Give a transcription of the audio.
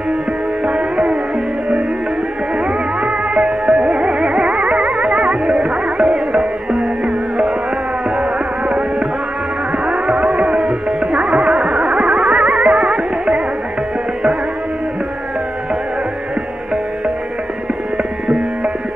(no speech)